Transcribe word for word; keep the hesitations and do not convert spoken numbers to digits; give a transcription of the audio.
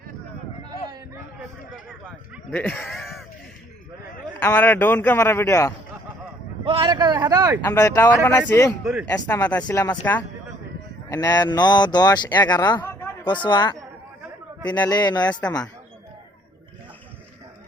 আমার drone camera video. আমরা tower বানাইছি এস্তামাতা ছিলাম আজকা এনে ন দশ এগারো কচুয়া তিনালি ন এস্তামা।